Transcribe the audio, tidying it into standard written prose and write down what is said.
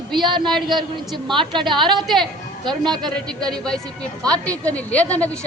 BR Naidu గారి గురించి మాట్లాడే అర్హతే కరుణాకర్ రెడ్డికి కానీ వైసీపీ పార్టీకి కానీ లేదన్న విషయం.